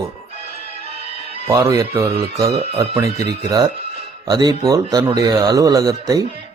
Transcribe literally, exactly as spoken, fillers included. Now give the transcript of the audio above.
பார்வையற்றவர்களுக்காக அர்ப்பணித்திருக்கிறார். அதேபோல் தன்னுடைய அலுவலகத்தை.